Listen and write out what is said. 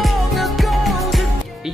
Y